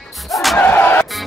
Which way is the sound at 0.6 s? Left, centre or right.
Left.